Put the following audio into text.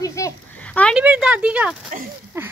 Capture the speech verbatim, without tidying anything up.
Aunty मेरी दादी का।